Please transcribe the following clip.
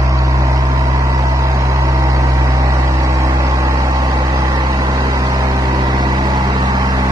(no speech)